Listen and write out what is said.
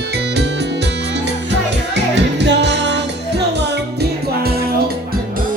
ริมทางระหว่างที่กวาวมันดู